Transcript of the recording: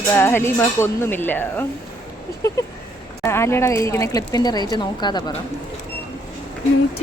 ഹലീമക്കൊന്നുമില്ല. ആലിയുടെ കയ്യിരിക്കുന്ന ക്ലിപ്പിന്റെ rate നോക്കാതെ പറ.